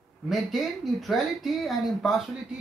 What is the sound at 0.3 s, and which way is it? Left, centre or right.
Speech, centre.